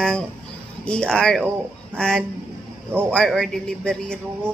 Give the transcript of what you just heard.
ER and OR or delivery room.